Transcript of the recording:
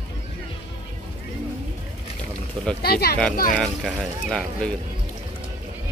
ทำธุรกิจการงานก็ให้ราบรื่น